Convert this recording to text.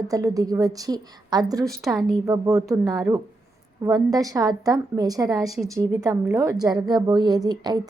దిగివచ్చి అదృష్టాన్ని ఇవ్వబోతున్నారు. 100% మేషరాశి జీవితంలో జరగబోయేది అయితే.